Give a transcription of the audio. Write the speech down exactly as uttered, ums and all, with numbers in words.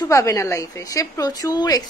পাবে না লাইফে, সে প্রচুর।